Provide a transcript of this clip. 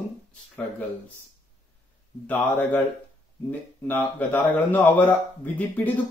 Struggles. ದಾರಗಳನ್ನು ಅವರ ವಿಧಿ ಪಿಡಿದು.